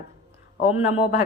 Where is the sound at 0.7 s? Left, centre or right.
Left.